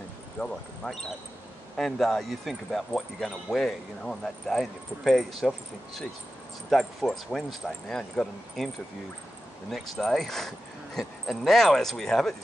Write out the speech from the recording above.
For the job, I can make that. And you think about what you're going to wear, you know, on that day, and you prepare yourself. You think, geez, it's the day before, it's Wednesday now, and you've got an interview the next day. And now, as we have it, you